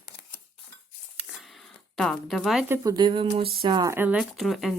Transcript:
Так, давайте подивимося електроенергію.